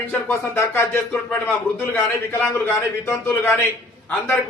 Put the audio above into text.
Pension కోసం దరఖాస్తు చేసుకున్నటువంటి మా వృద్ధులు గాని, వికలాంగులు గాని, వితంతులు గాని అందరికి.